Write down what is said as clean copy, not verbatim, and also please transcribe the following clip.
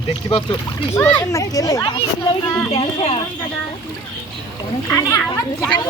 দেখতে পাচ্ছ? না কেলে।